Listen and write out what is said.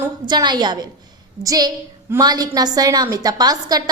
જણાઈ આવેલ, જે માલિકના સરનામે તપાસ કરતા.